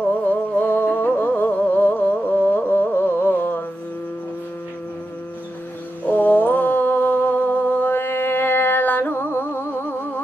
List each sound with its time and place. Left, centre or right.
0.3 s music: left
6.0 s mantra: left